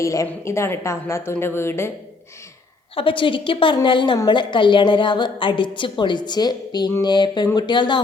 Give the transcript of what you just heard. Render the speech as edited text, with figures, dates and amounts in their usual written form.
ഇതാണ് കേട്ടോ നാത്തൂന്റെ വീട്. അപ്പോൾ ചുരുക്കി പറഞ്ഞാൽ നമ്മൾ കല്യാണരാവ് അടിച്ച് പൊളിച്ച്. പിന്നെ പെൺകുട്ടികളുടെ.